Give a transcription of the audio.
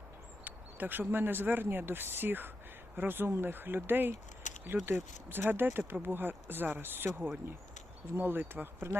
Так що в мене звернення до всіх розумних людей. Люди, згадайте про Бога зараз, сьогодні, в молитвах. Принаймні.